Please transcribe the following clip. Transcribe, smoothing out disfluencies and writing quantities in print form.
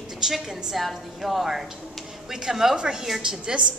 The chickens out of the yard. We come over here to this